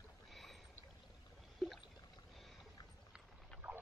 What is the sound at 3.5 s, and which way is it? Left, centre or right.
Vehicle, centre.